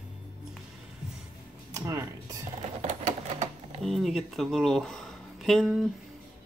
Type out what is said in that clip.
Alright. And you get the little pin.